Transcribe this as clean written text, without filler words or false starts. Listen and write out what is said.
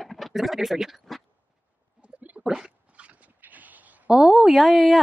Oh, yeah.